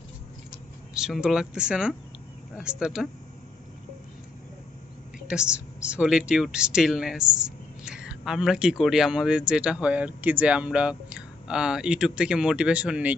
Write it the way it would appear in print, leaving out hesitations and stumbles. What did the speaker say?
সুন্দর লাগতেছে না রাস্তাটা? একটা সলিটিউড, স্টিলনেস। আমরা কি করি, আমাদের যেটা হয় আর কি, যে আমরা ইউটিউব থেকে মোটিভেশন নিই।